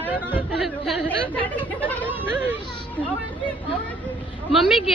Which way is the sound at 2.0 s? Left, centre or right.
Centre.